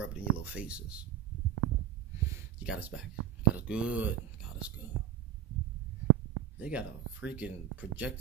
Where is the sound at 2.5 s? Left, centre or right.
Centre.